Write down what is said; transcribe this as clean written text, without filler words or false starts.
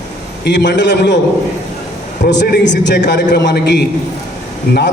ఈ మండలంలో ప్రొసీడింగ్స్ ఇచ్చే కార్యక్రమానికి నా.